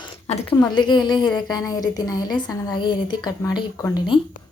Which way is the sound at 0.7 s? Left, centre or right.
Centre.